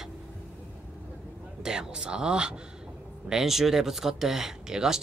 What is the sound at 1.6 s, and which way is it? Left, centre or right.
A man's voice, centre.